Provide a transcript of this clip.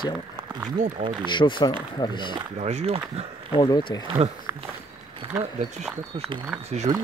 Du monde, oh, Chauvin. De la région. Oh l'autre. Là-dessus, je suis pas très chauvin. C'est joli.